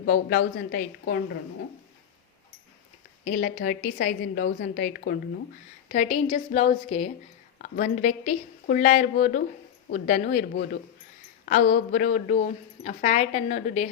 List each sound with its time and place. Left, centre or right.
0.0 s a woman's voice: left
3.2 s a woman's voice: left
5.9 s a woman's voice: left